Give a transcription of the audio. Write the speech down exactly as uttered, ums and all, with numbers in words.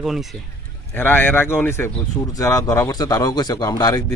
নিছে। এরা এর আগেও নিছে, চুর যারা ধরা পড়ছে তারাও কইছে আমরা আরেকদিন।